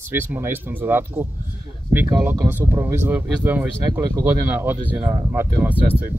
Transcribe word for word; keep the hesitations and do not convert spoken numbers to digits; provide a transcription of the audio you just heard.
Svi smo na istom zadatku. Mi kao lokalna samouprava izdvajamo već nekoliko godina određena materijalna sredstva i